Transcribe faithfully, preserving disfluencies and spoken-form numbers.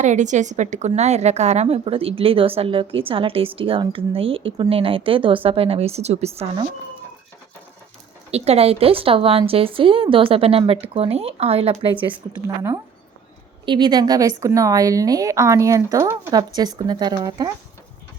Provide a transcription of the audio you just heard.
Ready చేసి పెట్టుకున్న ఎర్రకారం ఇప్పుడు ఇడ్లీ దోశల్లోకి చాలా టేస్టీగా ఉంటుంది. ఇప్పుడు నేనైతే దోశ పైన వేసి చూపిస్తాను. ఇక్కడైతే స్టవ్ ఆన్ చేసి దోశ పెనం పెట్టుకొని ఆయిల్ అప్లై చేసుకుంటున్నాను. ఈ విధంగా వేసుకున్న ఆయిల్ని ఆనియన్తో రబ్ చేసుకున్న తర్వాత.